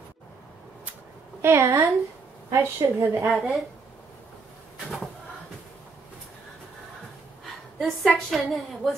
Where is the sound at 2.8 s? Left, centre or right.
Right.